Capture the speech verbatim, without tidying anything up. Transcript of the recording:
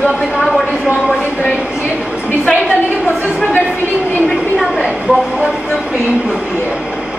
जो आपने कहा what is wrong, what is right, ये डिसाइड करने के प्रोसेस में gut feeling in between आता है। बहुत फेंट होती है।